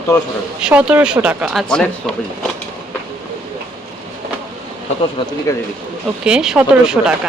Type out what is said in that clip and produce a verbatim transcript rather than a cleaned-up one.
সতেরোশো টাকা। সতেরোশো টাকা, আচ্ছা। অনেক সব সতেরোশো টাকা, তিরিকা। ওকে, সতেরোশো টাকা।